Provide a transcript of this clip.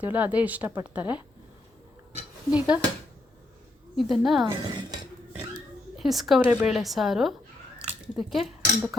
ಅದೇ ಇಷ್ಟಪಡ್ತಾರೆ. ಈಗ ಇದನ್ನು ಹಿಸ್ಕವರೆ ಬೇಳೆ ಸಾರು ಇದಕ್ಕೆ ಒಂದು.